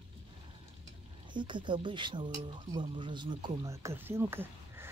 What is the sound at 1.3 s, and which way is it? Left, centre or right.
Speech, centre.